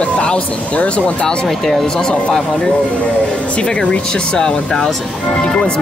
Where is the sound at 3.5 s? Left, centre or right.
Left.